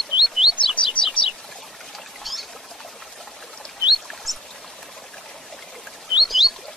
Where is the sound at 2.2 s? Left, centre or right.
Centre.